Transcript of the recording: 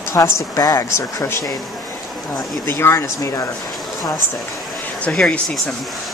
Plastic bags are crocheted. The yarn is made out of plastic. So here you see some.